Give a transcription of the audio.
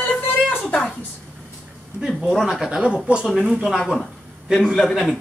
Ελευθερία σου τα 'χεις. Δεν μπορώ να καταλάβω πώς τον ενούν'ν τον αγώνα. Θέλουν δηλαδή να μην